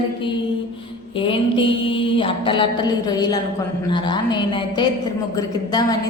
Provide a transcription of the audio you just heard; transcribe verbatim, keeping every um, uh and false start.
ఏంటి అట్టలట్టలు ఈ రొయ్యలు అనుకుంటున్నారా? నేనైతే ఇద్దరు ముగ్గురికి ఇద్దామని.